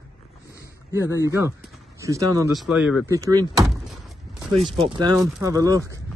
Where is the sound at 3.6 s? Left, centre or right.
Centre.